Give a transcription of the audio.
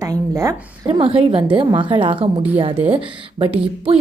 டைமில் மருமகள் வந்து மகளாக முடியாது. பட் இப்போ